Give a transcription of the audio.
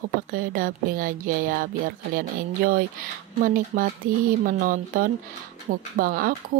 Aku pakai dubbing aja ya biar kalian enjoy menikmati menonton mukbang aku.